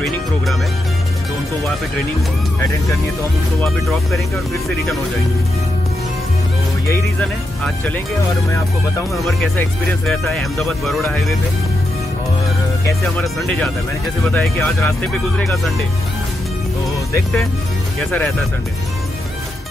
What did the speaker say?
Training programme है, तो उनको वहाँ पे ट्रेनिंग अटेंड करनी है, तो हम उनको वहाँ पे ड्रॉप करेंगे और फिर से रिटर्न हो जाएंगे। तो यही रीज़न है, आज चलेंगे और मैं आपको बताऊंगा हमारा कैसा एक्सपीरियंस रहता है अहमदाबाद बड़ौदा हाईवे पे और कैसे हमारा संडे जाता है। मैंने जैसे बताया कि आज रास्ते पे गुजरेगा संडे, तो देखते हैं कैसा रहता है संडे।